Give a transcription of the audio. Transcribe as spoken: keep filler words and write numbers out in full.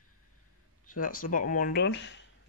So that's the bottom one done.